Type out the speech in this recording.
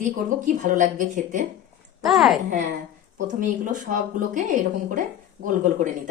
করবো, কি ভালো লাগবে খেতে। তাই? হ্যাঁ, প্রথমে এগুলো সবগুলোকে এরকম করে গোল গোল করে নিতে।